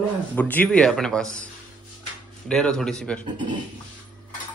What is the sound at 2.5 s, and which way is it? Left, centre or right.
Speech, centre.